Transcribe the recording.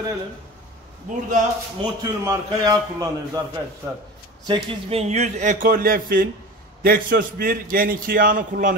Burada Motul marka yağ kullanıyoruz arkadaşlar. 8100 Eco Lefin Dexos 1 Gen 2 yağını kullanıyoruz.